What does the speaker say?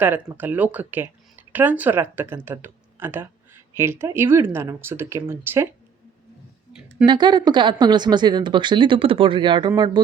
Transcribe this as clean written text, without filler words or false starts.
ಸಕಾರಾತ್ಮಕ ಲೋಕಕ್ಕೆ ಟ್ರಾನ್ಸ್ಫರ್ ಆಗ್ತಕ್ಕಂಥದ್ದು ಅಂತ ಹೇಳ್ತಾ ಈ ವಿಡಿಯೋ ನಾನು ಮುಗಿಸೋದಕ್ಕೆ ಮುಂಚೆ, ನಕಾರಾತ್ಮಕ ಆತ್ಮಗಳ ಸಮಸ್ಯೆ ಇದ್ದಂಥ ಪಕ್ಷದಲ್ಲಿ ತುಪ್ಪದ ಪೌಡರ್ಗೆ ಆರ್ಡರ್ ಮಾಡ್ಬೋದು.